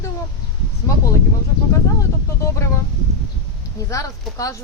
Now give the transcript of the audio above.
Смаколики ми вже показали, тобто добрива. І зараз покажу.